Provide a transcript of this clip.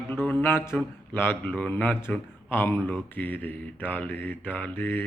লাগলো নাচন, লাগলো নাচন আমলকির এই ডালে ডালে।